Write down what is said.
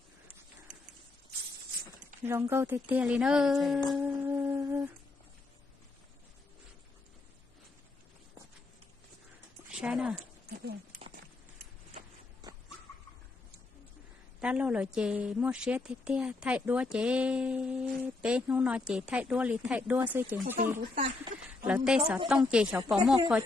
Zoo nkauj tiag tiag li na. Saib na. Dab laug lawv ces muaj siab tiag tiag, thaij duab ces peb hnub no ces thaij duab li thaij duab xwb ces ntshe lawv tej xov tooj ces xyov puas muaj qhov.